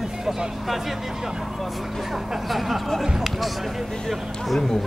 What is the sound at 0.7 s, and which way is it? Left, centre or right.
Speech, centre.